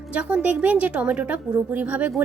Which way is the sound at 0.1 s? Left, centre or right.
Right.